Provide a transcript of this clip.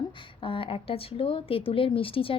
একটা ছিল তেঁতুলের মিষ্টি।